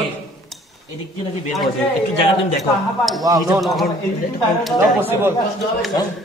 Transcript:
এদিক দিয়ে নাকি বের হওয়া যায়, একটু জায়গা তুমি দেখো। Wow, no, no, not possible.